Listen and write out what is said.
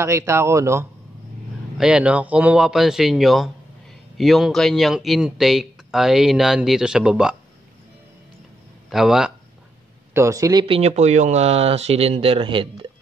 Nakita ko, no? Ayan, no? Kung mapapansin nyo, yung kanyang intake ay nandito sa baba. Tama? Ito, silipin nyo po yung cylinder head.